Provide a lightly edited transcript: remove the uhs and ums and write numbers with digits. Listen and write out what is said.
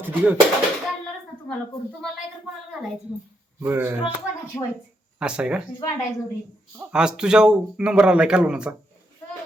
ती ग. घालणारच ना तुम्हाला करून, तुम्हाला नाही तर कोणाला घालायचं मग? बर. तुम्हाला कोणा ठेवायचं? असं आहे का? म्हणजे भांडायचं होते. आज तुझ्या नंबर आलाय कालवणाचा. हो.